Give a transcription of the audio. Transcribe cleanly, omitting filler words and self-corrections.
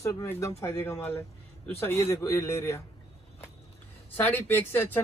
में एकदम फायदे का माल है। दूसरा ये देखो, ये ले रिया साड़ी पैक से अच्छा।